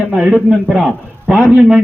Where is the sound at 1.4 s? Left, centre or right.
Right.